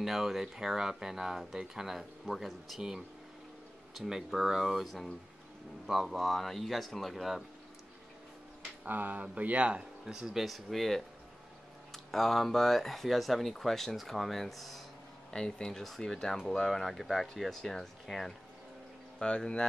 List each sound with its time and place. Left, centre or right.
0.0 s speech: centre
4.3 s speech: centre
8.8 s speech: right
9.2 s a man's voice: right
10.4 s speech: centre
15.3 s speech: centre
19.1 s speech: centre